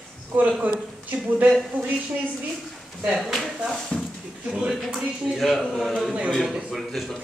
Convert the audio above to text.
Коротко, чи буде публічний звіт? Де буде, так? Чи буде публічний звіт, Я коли можна відповім, ознайомитись? політична.